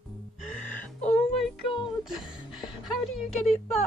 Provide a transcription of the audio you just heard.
Oh my god. How do you get it that